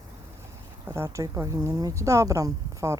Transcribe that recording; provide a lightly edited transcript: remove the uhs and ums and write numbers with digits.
Raczej powinien mieć dobrą formę.